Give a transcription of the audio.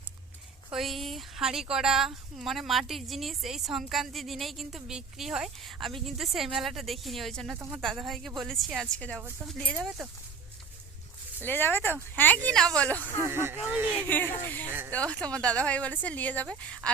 ওই হাঁড়ি কড়া মানে মাটির জিনিস এই সংক্রান্তি দিনেই কিন্তু বিক্রি হয়। আমি কিন্তু সেই মেলাটা দেখিনি, ওই জন্য তোমার দাদাভাইকে বলেছি আজকে যাবো। তো নিয়ে যাবে তো? নিয়ে যাবে তো? হ্যাঁ কি না বলো? তো তোমার দাদাভাই বলেছে নিয়ে যাবে। আর।